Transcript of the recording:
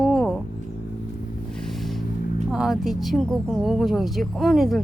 아, 네 친구고 뭐고 저기 조그만 애들.